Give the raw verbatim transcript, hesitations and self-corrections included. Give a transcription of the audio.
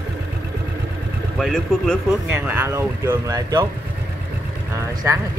Quay lướt phước lướt phước ngang là alo trường là chốt. À, sáng.